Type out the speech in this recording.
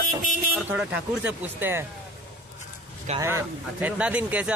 और थोड़ा ठाकुर से पूछते हैं, क्या है इतना दिन कैसे।